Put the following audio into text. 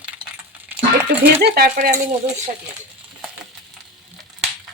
একটু ভেজে তারপরে আমি নুডলসটা দিয়ে দেবো।